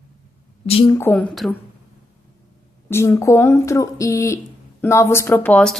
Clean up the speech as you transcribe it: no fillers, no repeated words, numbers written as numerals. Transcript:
De encontro. De encontro e novos propósitos.